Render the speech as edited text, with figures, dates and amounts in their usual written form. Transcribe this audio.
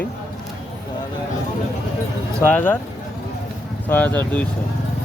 6000, 6200।